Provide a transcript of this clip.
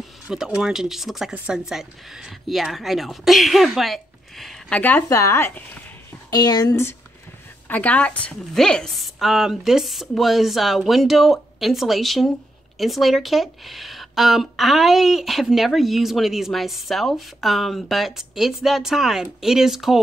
with the orange and it just looks like a sunset. Yeah, I know. But I got that, and I got this. This was a window insulator kit. I have never used one of these myself, but it's that time. It is cold.